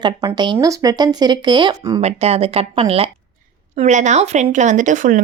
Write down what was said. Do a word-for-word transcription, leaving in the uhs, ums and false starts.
Cut பண்ணிட்டேன். இன்னும் split ends இருக்குது, பட் அது கட் பண்ணல. இவ்வளோதான். ஃப்ரண்ட்டில் வந்துட்டு ஃபுல்.